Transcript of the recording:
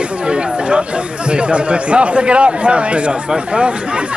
So you can't pick it up. Pick it up, Can't pick up so far.